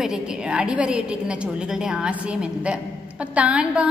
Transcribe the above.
അടിവരയിട്ടിരിക്കുന്ന ചൊല്ലുകളുടെ ആശയം എന്ത്? അപ്പൊ താൻ.